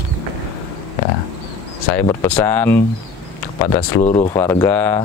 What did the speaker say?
Ya, saya berpesan kepada seluruh warga.